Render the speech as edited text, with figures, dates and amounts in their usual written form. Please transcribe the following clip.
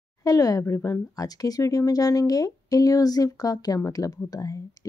Hello everyone, आज के इस वीडियो में जानेंगे इल्यूसिव का क्या मतलब होता है।